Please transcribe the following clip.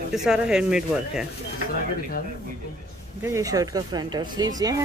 ये सारा handmade work है। ये शर्ट का फ्रंट है, स्लीव्स ये हैं।